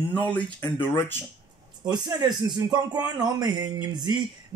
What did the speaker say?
Knowledge and direction. Osiandɛ Sunsum Krɔnkrɔn na ɔma hɛn nyimdzee.